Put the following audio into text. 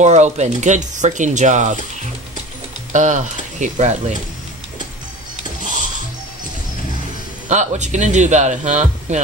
Open. Good freaking job. Ugh, I hate Brattley. What you gonna do about it, huh? I'm gonna